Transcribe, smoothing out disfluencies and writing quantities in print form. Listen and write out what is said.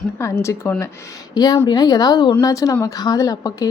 1 5க்கு 1. ஏன் அப்படின்னா ஏதாவது ஒன்றாச்சும் நம்ம காதில் அப்போ.